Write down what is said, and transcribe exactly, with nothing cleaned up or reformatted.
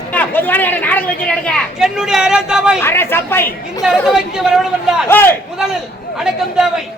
பொதுவான இடம், நாடகம் வைக்கிற இடங்க. என்னுடைய அரசவை. அரசப்பை. இந்த அரசவைக்கு வர வேண்டும் என்றால் ஏய். முதலில் அடக்கம் தேவை.